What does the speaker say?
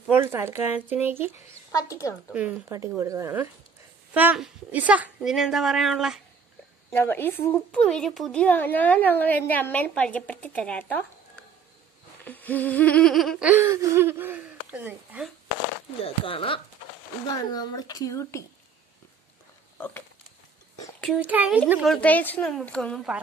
ഇപ്പോൾ തൽക്കാലത്തിലേക്ക് പട്ടിക്ക് കൊടുത്തു. പട്ടിക്ക് കൊടുത്തതാണ്. അപ്പം ഇസ, ഇതിനെന്താ പറയാനുള്ളത്? ഈ സൂപ്പ് ഒരു പുതിയ ഞാൻ ഞങ്ങൾ എന്റെ അമ്മേനെ പരിചയപ്പെടുത്തി തരാട്ടോ. ഇത് കാണാം, ഇതാണ് നമ്മുടെ ക്യൂട്ടി. ഓക്കെ, ഇന്ന് പ്രത്യേകിച്ച് നമുക്കൊന്നും.